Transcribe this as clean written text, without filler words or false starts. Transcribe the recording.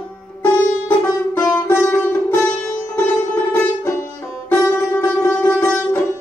(no speech)